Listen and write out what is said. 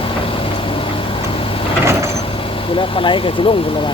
พู้นแหล้ว ปลาไหลก็สิลงพู้นละบา